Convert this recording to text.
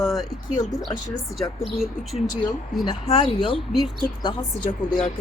2 yıldır aşırı sıcaktı. Bu yıl 3. yıl. Yine her yıl bir tık daha sıcak oluyor.